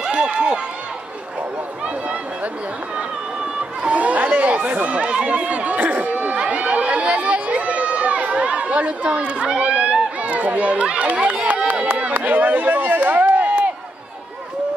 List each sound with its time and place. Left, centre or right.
0.0 s speech: right
3.8 s speech: right
4.9 s speech: right
6.3 s chatter: right
6.6 s speech: right
12.0 s chop: right